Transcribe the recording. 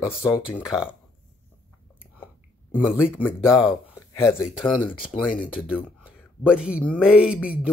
Assaulting cop. Malik McDowell has a ton of explaining to do, but he may be